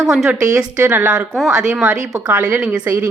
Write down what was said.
கொஞ்சம் டேஸ்ட்டு நல்லாயிருக்கும். அதே மாதிரி இப்போ காலையில் நீங்கள் செய்கிறீங்க.